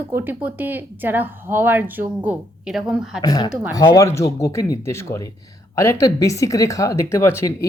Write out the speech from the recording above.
কোটিপতি যারা হওয়ার যোগ্য, এরকম হাতে কিন্তু হওয়ার যোগ্যকে নির্দেশ করে। আর একটা বেসিক রেখা দেখতে পাচ্ছেন।